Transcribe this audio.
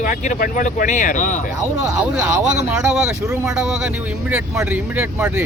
ಹಾಕಿರೋ ಬಂಡವಾಳಕ್ಕೆ ಹೊಣೆ ಯಾರು? ಅವರು ಆವಾಗ ಮಾಡೋವಾಗ, ಶುರು ಮಾಡೋವಾಗ ನೀವು ಇಮಿಡಿಯೇಟ್ ಮಾಡ್ರಿ, ಇಮಿಡಿಯೇಟ್ ಮಾಡ್ರಿ.